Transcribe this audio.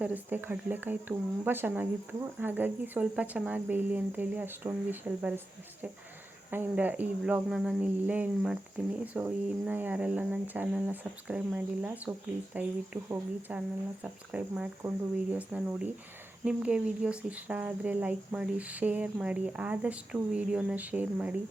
ತರಿಸ್ದೆ. ಕಡಲೆಕಾಯಿ ತುಂಬ ಚೆನ್ನಾಗಿತ್ತು. ಹಾಗಾಗಿ ಸ್ವಲ್ಪ ಚೆನ್ನಾಗಿ ಬೇಯಲಿ ಅಂತೇಳಿ ಅಷ್ಟೊಂದು ವಿಷಲ್ ಬರೆಸ್ದೆ ಅಷ್ಟೇ. ಆ್ಯಂಡ್ ಈ ವ್ಲಾಗ್ನ ನಾನು ಇಲ್ಲೇ ಎಂಡ್ ಮಾಡ್ತಿದ್ದೀನಿ. ಸೊ ಇನ್ನು ಯಾರೆಲ್ಲ ನನ್ನ ಚಾನಲ್ನ ಸಬ್ಸ್ಕ್ರೈಬ್ ಮಾಡಿಲ್ಲ, ಸೊ ಪ್ಲೀಸ್ ದಯವಿಟ್ಟು ಹೋಗಿ ಚಾನಲ್ನ ಸಬ್ಸ್ಕ್ರೈಬ್ ಮಾಡಿಕೊಂಡು ವೀಡಿಯೋಸ್ನ ನೋಡಿ. ನಿಮಗೆ ವೀಡಿಯೋಸ್ ಇಷ್ಟ ಆದರೆ ಲೈಕ್ ಮಾಡಿ, ಶೇರ್ ಮಾಡಿ, ಆದಷ್ಟು ವೀಡಿಯೋನ ಶೇರ್ ಮಾಡಿ.